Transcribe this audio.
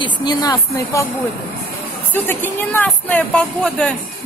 Ненастной погоды. Все-таки ненастная погода.